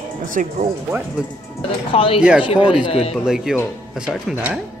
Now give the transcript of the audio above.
It's like, bro, what? Like, the quality. Yeah, quality's good, but like, yo, aside from that,